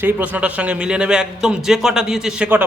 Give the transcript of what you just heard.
সেই প্রশ্নটার সঙ্গে মিলিয়ে নেবে। একদম যে কটা দিয়েছে সে কটা।